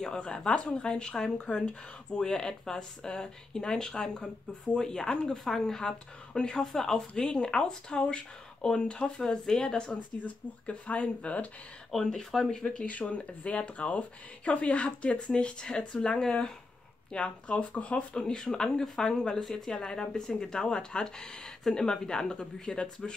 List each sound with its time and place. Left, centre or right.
0.0 s speech: centre
5.8 s speech: centre
6.7 s speech: centre
7.2 s speech: left
10.2 s speech: left
11.9 s speech: centre
12.8 s speech: left
18.1 s speech: left